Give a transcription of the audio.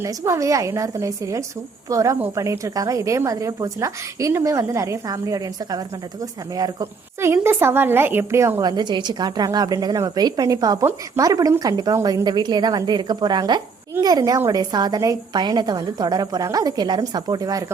நிஜமாவே ஐயனார் துணை சீரியல் சூப்பராக மூவ் பண்ணிட்டு இருக்காங்க. இதே மாதிரியே போச்சுன்னா இன்னுமே வந்து நிறைய ஃபேமிலி ஆடியன்ஸை கவர் பண்ணுறதுக்கும் செமையாக இருக்கும். ஸோ இந்த சவாலில் எப்படி அவங்க வந்து ஜெயிச்சு காட்டுறாங்க அப்படின்றத நம்ம வெயிட் பண்ணி பார்ப்போம். மறுபடியும் கண்டிப்பாக அவங்க இந்த வீட்டிலே தான் வந்து இருக்க போகிறாங்க. இங்க இருந்தே அவங்களுடைய சாதனை பயணத்தை வந்து தொடர போறாங்க. அதுக்கு எல்லாரும் சப்போர்ட்டிவா இருக்க.